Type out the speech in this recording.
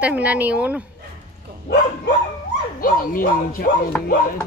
Terminar ni uno. Miren, muchachos, mira.